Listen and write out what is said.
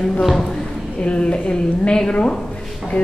El negro, que